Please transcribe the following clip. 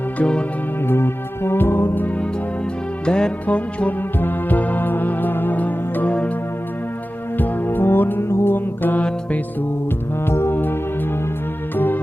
จนหลุดพ้น แดนของชนพาล พ้นห่วงการไปสู่ธรรม